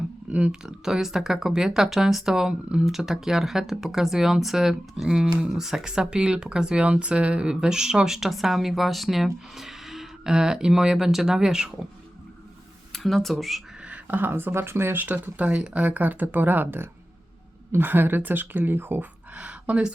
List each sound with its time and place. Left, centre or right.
0.3 s speech: right
0.6 s speech: centre
7.5 s speech: centre
12.9 s speech: centre
14.1 s a woman's voice: right
15.0 s a woman's voice: right
19.3 s a sound: right